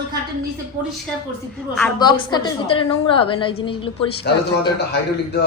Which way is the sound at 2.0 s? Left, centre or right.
Centre.